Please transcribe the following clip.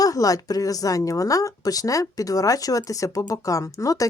Гладь при в'язанні, вона почне підворачуватися по бокам. Ну, так.